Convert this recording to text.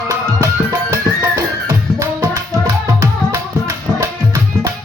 মৌলা।